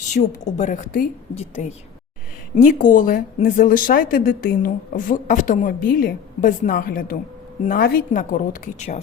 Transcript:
Щоб уберегти дітей. Ніколи не залишайте дитину в автомобілі без нагляду, навіть на короткий час.